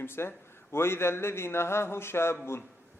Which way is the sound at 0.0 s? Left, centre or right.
Left.